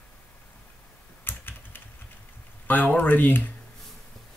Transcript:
I already